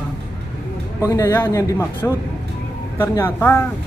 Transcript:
Penganiayaan yang dimaksud ternyata